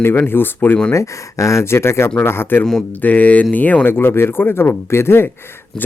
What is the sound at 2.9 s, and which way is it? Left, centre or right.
Speech, left.